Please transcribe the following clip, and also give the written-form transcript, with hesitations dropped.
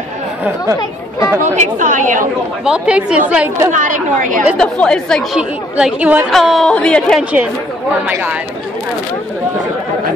Vulpix saw you. Vulpix is like the not ignore you. It's the full. It's like she like it wants all the attention. Oh my god.